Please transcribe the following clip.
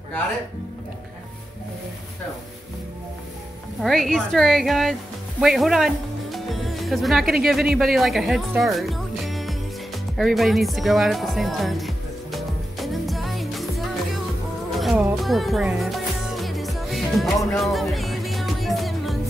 Got it? So. All right, Easter egg hunt. Wait, hold on. Because we're not going to give anybody like a head start. Everybody needs to go out at the same time. Oh, poor Prince. Oh no.